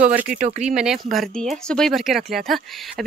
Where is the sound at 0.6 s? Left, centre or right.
Centre.